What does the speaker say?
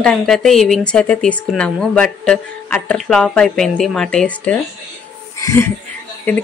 టైంకి అయితే ఈ వింగ్స్ అయితే తీసుకున్నాము. But utter flop అయిపోయింది మా టేస్ట్.